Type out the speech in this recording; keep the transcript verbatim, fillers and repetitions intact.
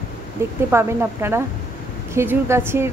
দেখতে পাবেন আপনারা খেজুর গাছের।